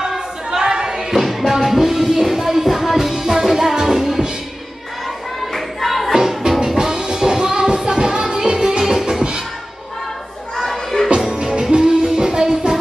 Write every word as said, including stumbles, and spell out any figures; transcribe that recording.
Naghihintay sa halik ng langit. Mukhang buhaw sa pag-ibig. Naghihintay sa